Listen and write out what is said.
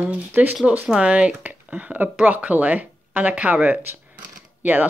This looks like a broccoli and a carrot. Yeah,